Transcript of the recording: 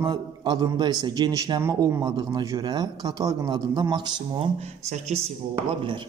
Adında isə genişlənmə olmadığına görə kataloqun adında maksimum 8 simvol ola bilər.